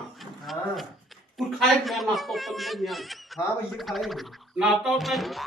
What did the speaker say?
हाँ। कुछ खाए के नाश्ता वास्ता मिले नहीं? हाँ भैया, खाए हैं। नाश्ता वास्ता।